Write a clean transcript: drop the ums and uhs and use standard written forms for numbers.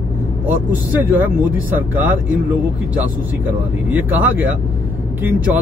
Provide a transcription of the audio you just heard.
और उससे जो है मोदी सरकार इन लोगों की जासूसी करवा रही है। ये कहा गया कि इन